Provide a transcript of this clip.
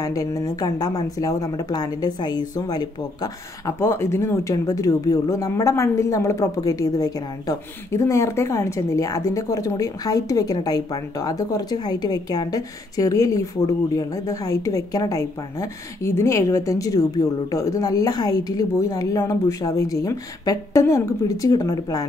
തന്നെ നിങ്ങൾക്ക് കണ്ടാൽ മനസ്സിലാവും നമ്മുടെ പ്ലാന്റിന്റെ സൈസും വലിപ്പമൊക്കെ. അപ്പോൾ ഇതിന് 180 രൂപയുള്ളൂ. നമ്മുടെ മണ്ണിൽ നമ്മൾ പ്രൊപ്പഗേറ്റ് ചെയ്ത് വെക്കാനാണ് കേട്ടോ. ഇത് നേരത്തെ കാണിച്ചെന്നില്ലേ, അതിന്റെ കുറച്ചും കൂടി ഹൈറ്റ് വെക്കുന്ന ടൈപ്പാണ് കേട്ടോ. അത് കുറച്ച് ഹൈറ്റ് വെക്കാണ്ട് ചെറിയ ലീഫോട് കൂടിയുള്ള ഇത് ഹൈറ്റ് വെക്കണ ടൈപ്പാണ്. ഇതിന് 75 രൂപയുള്ളൂ കേട്ടോ. ഇത് നല്ല ഹൈറ്റിൽ പോയി നല്ലോണം ബുഷാവുകയും ചെയ്യും. പെട്ടെന്ന് നമുക്ക് പിടിച്ച് കിട്ടുന്ന ഒരു പ്ലാന്റ്.